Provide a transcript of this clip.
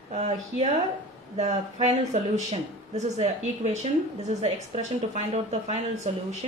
Here the final solution. This is the equation, this is the expression to find out the final solution.